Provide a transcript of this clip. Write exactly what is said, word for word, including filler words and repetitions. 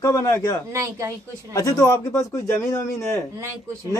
का बना है क्या? नहीं, कहीं कुछ नहीं। अच्छा, तो आपके पास कोई जमीन वमीन है? नहीं, कुछ नहीं।